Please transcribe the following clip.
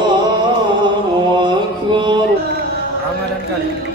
Ramadan Karim.